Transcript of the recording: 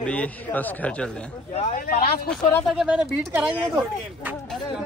अभी बस घर चल रहे हैं। फराज खुश हो रहा था कि मैंने बीट कराई है तो।